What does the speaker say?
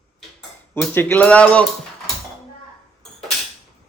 ഉച്ചക്കുള്ളതാവും.